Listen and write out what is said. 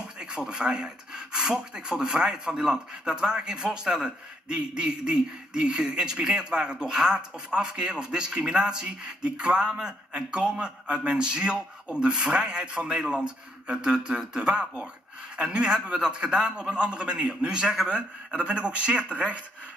Ik voor de vrijheid. Vocht ik voor de vrijheid van die land. Dat waren geen voorstellen die geïnspireerd waren door haat of afkeer of discriminatie. Die kwamen en komen uit mijn ziel om de vrijheid van Nederland te waarborgen. En nu hebben we dat gedaan op een andere manier. Nu zeggen we, en dat vind ik ook zeer terecht,